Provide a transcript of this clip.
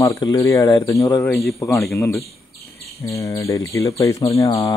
മാർക്കറ്റിൽ ഒരു 7500 റേഞ്ച് ഇപ്പോൾ കാണിക്കുന്നുണ്ട്. ഡൽഹിയിലെ പ്രൈസ് എന്ന് പറഞ്ഞാൽ.